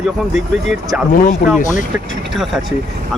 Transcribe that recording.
যখন দেখবে যে এর চারপাশটা অনেকটা ঠিকঠাক আছে।